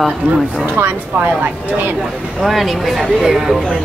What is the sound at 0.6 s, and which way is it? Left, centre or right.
Speech, right.